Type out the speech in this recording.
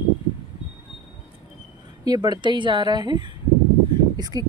ये बढ़ते ही जा रहा है। इसकी।